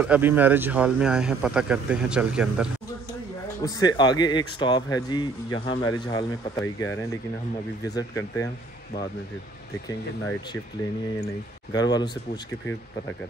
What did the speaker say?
अभी marriage hall में आए हैं, पता करते हैं चल के अंदर। उससे आगे एक स्टॉप है जी, यहाँ मैरिज हॉल में पता ही कह रहे हैं, लेकिन हम अभी विज़िट करते हैं, बाद में फिर देखेंगे नाइट शिफ्ट लेनी है या नहीं, घर वालों से पूछ के फिर पता करते।